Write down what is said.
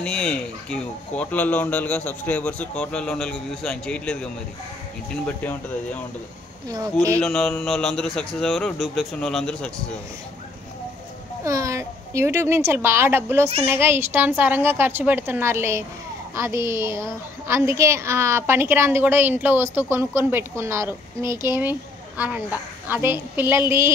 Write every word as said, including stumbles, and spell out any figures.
కోట్లల్లో ఉండాలిగా సబ్స్క్రైబర్స్, కోట్లల్లో ఉండాలిగా వ్యూస్. ఆయన చేయట్లేదుగా మరి. ఇంటిని బట్టే ఉంటుంది, అదే ఉంటుంది. పూరిలో ఉన్న వాళ్ళందరూ సక్సెస్ అవ్వరు, డూప్లెక్స్ ఉన్న వాళ్ళందరూ సక్సెస్ అవ్వరు. యూట్యూబ్ నుంచి బాగా డబ్బులు వస్తున్నాయిగా, ఇష్టానుసారంగా ఖర్చు పెడుతున్నారులే అది. అందుకే ఆ పనికిరాంది కూడా ఇంట్లో వస్తువు కొనుక్కొని పెట్టుకున్నారు. మీకేమి అని అంట. అదే పిల్లలది.